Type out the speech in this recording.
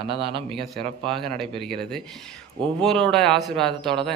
அன்னதானம் மிக சிறப்பாக நடைபெறுகிறது. ஒவ்வொருவரோட ஆசீர்வாதத்தோடு தான்.